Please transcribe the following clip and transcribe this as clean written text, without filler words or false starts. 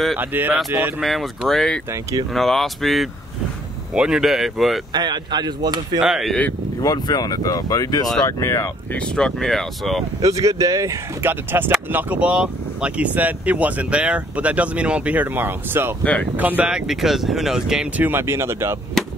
I did. Fastball command was great. Thank you. You know, the off speed wasn't your day, but hey, I just wasn't feeling it. Hey, he wasn't feeling it though, but he did strike me out. He struck me out, so. It was a good day. Got to test out the knuckleball. Like he said, it wasn't there, but that doesn't mean it won't be here tomorrow. So hey, come back because who knows, game 2 might be another dub.